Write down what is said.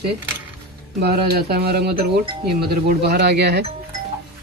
से बाहर आ जाता है हमारा मदरबोर्ड। ये मदरबोर्ड बाहर आ गया है।